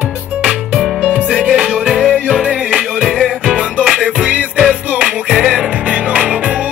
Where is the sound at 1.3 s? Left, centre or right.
Right.